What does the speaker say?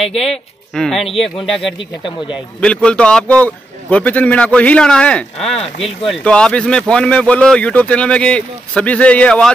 And ये गुंडागर्दी खत्म हो जाएगी। बिल्कुल, तो आपको गोपीचंद मीणा को ही लाना है। हाँ बिल्कुल। तो आप इसमें फोन में बोलो यूट्यूब चैनल में कि सभी से ये आवाज।